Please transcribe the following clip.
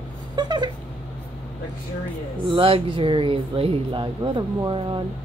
Luxurious. Luxurious lady locks. What a moron.